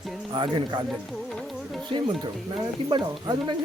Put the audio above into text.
ಆಗಿನ ಕಾಲದಲ್ಲಿ ಶ್ರೀಮಂತರು, ನಾವೆಲ್ಲ ಬಡವ. ಅದು ನಂಗೆ.